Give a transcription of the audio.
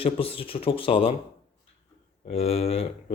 Yapısı çok, çok sağlam.